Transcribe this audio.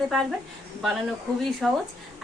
পারবেন। বানানো খুবই সহজ।